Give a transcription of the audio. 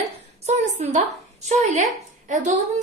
Sonrasında şöyle dolabımda